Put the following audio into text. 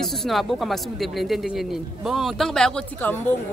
Lisusu na maboko ya Masumu de Blende ndenge nini? Bon, ntango baya kotika mbongo.